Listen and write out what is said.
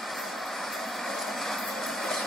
(no speech)